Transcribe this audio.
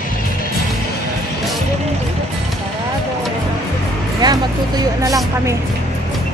Sarado. Yan, magtutuyo na lang kami.